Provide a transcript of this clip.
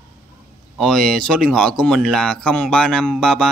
Rồi số điện thoại của mình là 03533.